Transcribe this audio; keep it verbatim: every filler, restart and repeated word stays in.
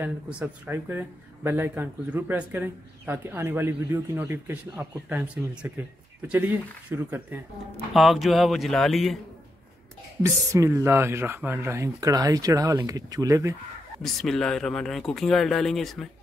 Channel को subscribe करें, bell icon को ज़रूर प्रेस करें ताकि आने वाली वीडियो की नोटिफिकेशन आपको टाइम से मिल सके। तो चलिए शुरू करते हैं। आग जो है वो जला ली है। बिस्मिल्लाहिर्रहमानिर्रहीम। कढ़ाई चढ़ा लेंगे चूल्हे पे। बिस्मिल्लाहिर्रहमानिर्रहीम। कुकिंग ऑयल डालेंगे इसमें।